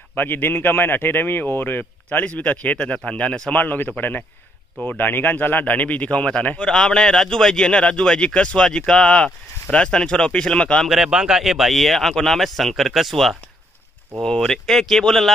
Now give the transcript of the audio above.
बाकी दिन का मैं अठे रही और 40 बीघा खेत है, थाने ध्यान संभालनो भी तो पड़े ने। तो ढाणी कान चालां, ढाणी भी दिखाऊं मैं थाने। और आपणे राजू भाई जी है ना, राजू भाई जी कस्वा जी का राजस्थानी छोरा ऑफिशियल में काम करे, बांका ए भाई है, आंको नाम है शंकर कस्वा। और ए के बोलण।